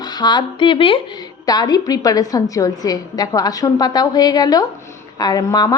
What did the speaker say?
ভাত দেবে তারই প্রিপারেশান চলছে। দেখো আসন পাতাও হয়ে গেল। আর মামা।